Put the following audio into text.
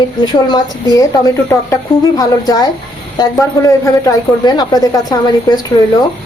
শোল মাছ দিয়ে টমেটো টকটা খুবই ভালো যায়। একবার হলেও এভাবে ট্রাই করবেন, আপনাদের কাছে আমার রিকোয়েস্ট রইল।